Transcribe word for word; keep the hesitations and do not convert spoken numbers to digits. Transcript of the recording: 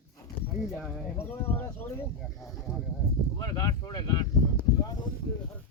ગાંઠ છોડે ગાંઠ.